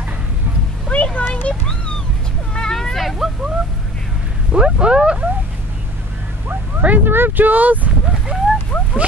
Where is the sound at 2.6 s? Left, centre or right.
Centre.